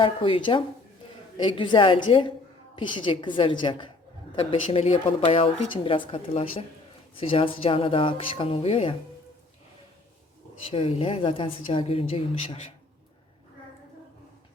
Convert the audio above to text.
Koyacağım. Güzelce pişecek, kızaracak. Tabii beşameli yapalı bayağı olduğu için biraz katılaştı. Sıcağı sıcağına daha akışkan oluyor ya. Şöyle zaten sıcağı görünce yumuşar.